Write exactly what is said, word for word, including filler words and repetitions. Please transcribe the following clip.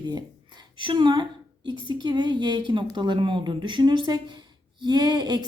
Diye. Şunlar x iki ve y iki noktalarım olduğunu düşünürsek y eksi